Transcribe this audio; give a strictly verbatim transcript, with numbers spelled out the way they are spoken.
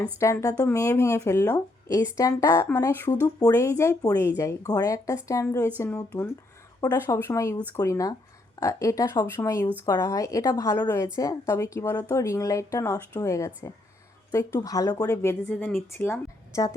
স্ট্যান্ডটা তো মেয়ে ভেঙে ফেললো। এই স্ট্যান্ডটা মানে শুধু পড়েই যায় পড়েই যায়। ঘরে একটা স্ট্যান্ড রয়েছে নতুন, ওটা সবসময় ইউজ করি না, এটা সবসময় ইউজ করা হয়। এটা ভালো রয়েছে, তবে কি বলতো রিং লাইটটা নষ্ট হয়ে গেছে, তো একটু ভালো করে বেঁধে চেঁধে নিচ্ছিলাম যাতে।